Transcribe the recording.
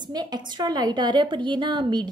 इसमें extra light आ रहा है, पर ये ना।